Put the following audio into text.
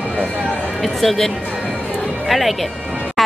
It's so good. I like it.